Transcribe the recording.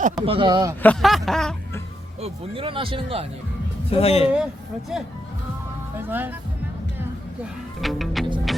아빠가 못 일어나시는 거 아니에요? 세상에. 그렇지? 살살.